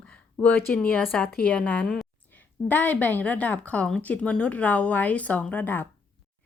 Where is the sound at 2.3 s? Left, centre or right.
Left.